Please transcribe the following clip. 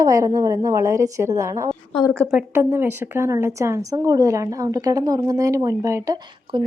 വയറെന്ന് പറയുന്നത് വളരെ ചെറുതാണ്. അവർക്ക് പെട്ടെന്ന് വിശക്കാനുള്ള ചാൻസും കൂടുതലാണ്. അതുകൊണ്ട് കിടന്നുറങ്ങുന്നതിന് മുൻപായിട്ട്.